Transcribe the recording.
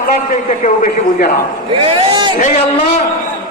আল্লাহর চাইতে কেউ বেশি বুঝে না। সেই আল্লাহ।